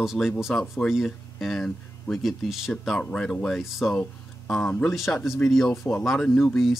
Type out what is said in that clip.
Those labels out for you, and we get these shipped out right away. So really shot this video for a lot of newbies.